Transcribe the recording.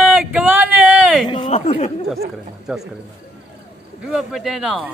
قوالی۔ چس کرے نا، چس کرے نا۔ ݙو پٹے نا۔